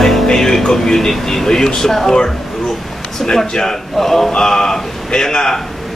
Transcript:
Kayo yung community, no? Yung support group nandyan. Support group, No? Kaya nga,